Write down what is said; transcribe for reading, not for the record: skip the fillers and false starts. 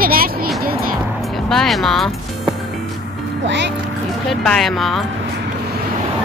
Could actually do that. You could buy them all. What? You could buy them all.